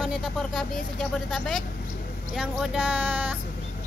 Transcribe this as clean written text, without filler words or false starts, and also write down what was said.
Wanita Forkabi Sejabodetabek yang udah.